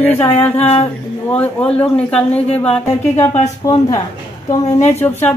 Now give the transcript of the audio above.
Police आया था, वो लोग निकालने के बाद लड़की का पास फोन था, तो मैंने चुपचाप।